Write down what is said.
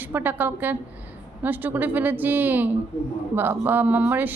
কালকে নষ্ট করে ফেলেছি। বাবা মামার।